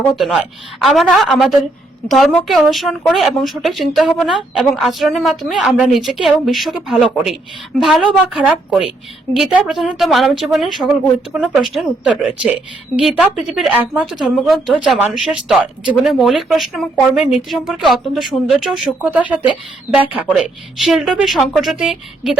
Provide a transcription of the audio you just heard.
আগত নয়। আমরা আমাদের ধর্মকে অনুসরণ করে এবং সঠিক চিন্তাভাবনা এবং আচরণের মাধ্যমে আমরা নিজেকে এবং বিশ্বকে ভালো করি, ভালো বা খারাপ করি। গীতায় প্রধানত মানব জীবনের সকল গুরুত্বপূর্ণ প্রশ্নের উত্তর রয়েছে। গীতা পৃথিবীর একমাত্র ধর্মগ্রন্থ যা মানুষের স্তর, জীবনের মৌলিক প্রশ্ন এবং কর্মের নীতি সম্পর্কে অত্যন্ত সৌন্দর্য ও সূক্ষ্মতার সাথে ব্যাখ্যা করে। শিলডুবি শঙ্করজ্যোতি গীতা।